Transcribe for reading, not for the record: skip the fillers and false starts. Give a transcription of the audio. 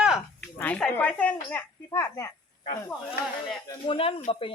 ไหน สายไฟเส้นเนี่ยที่พาดเนี่ย หมู่นั้นบ่เป็น